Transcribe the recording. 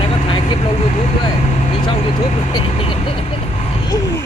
แล้วก็ถ่ายคลิปลง YouTube ด้วย มีช่อง YouTube ด้วย